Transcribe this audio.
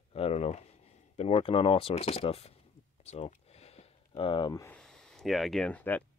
I don't know. Been working on all sorts of stuff. So, yeah, again, that